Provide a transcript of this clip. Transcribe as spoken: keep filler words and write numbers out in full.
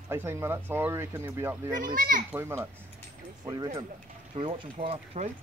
eighteen minutes. I reckon he'll be up there in less than two minutes. What do you reckon? Should we watch him climb up a tree?